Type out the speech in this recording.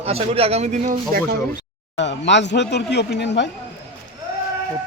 আশা করি আগামী দিনেও দেখা হবে। মাছ ধরে তোর কি ওপিনিয়ন ভাই?